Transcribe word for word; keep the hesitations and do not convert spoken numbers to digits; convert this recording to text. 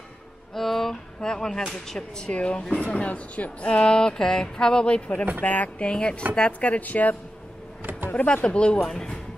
Oh, that one has a chip too. This one has chips. Okay, probably put them back, dang it. That's got a chip. What about the blue one?